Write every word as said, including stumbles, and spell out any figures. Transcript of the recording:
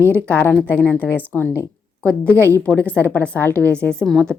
మీరు కారానికి తగినంత వేసుకోండి. కొద్దిగా ఈ పొడికి సరిపడా సాల్ట్ వేసేసి మూత.